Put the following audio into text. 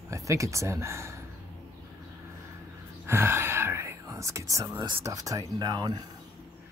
I think it's in. Alright, let's get some of this stuff tightened down.